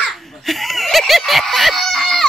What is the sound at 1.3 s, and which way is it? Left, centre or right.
Chicken, centre.